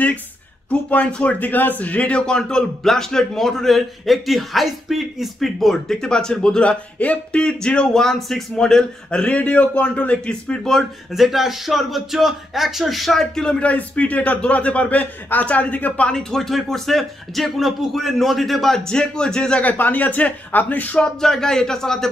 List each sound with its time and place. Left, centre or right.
0.7 s a man's voice: centre